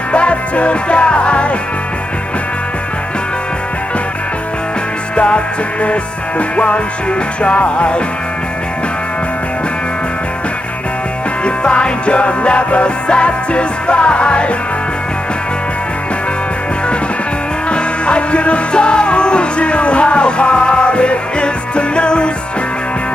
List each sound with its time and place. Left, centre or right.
0.1 s music: left
5.1 s music: left
11.4 s music: left
17.6 s music: left